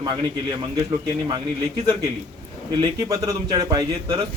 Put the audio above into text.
मागणी केली आहे, मंगेश लोके यांनी मागणी लेखी जर केली, ते लेखी पत्र तुमच्याकडे पाहिजे तरच.